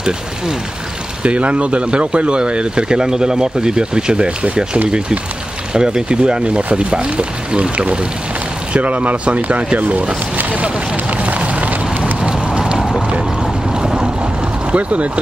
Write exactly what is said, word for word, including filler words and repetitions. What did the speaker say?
Mm. Della, però quello è perché è l'anno della morte di Beatrice d'Este, che ha solo venti, aveva ventidue anni e è morta di parto. Non diciamo, c'era la malasanità anche allora. Ok. Questo nel